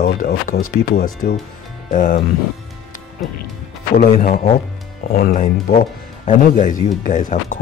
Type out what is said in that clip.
Of course, people are still following her up online, but I know, guys, you guys have.